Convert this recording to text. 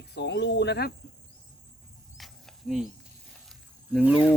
สองรูนะครับ นี่ หนึ่งรู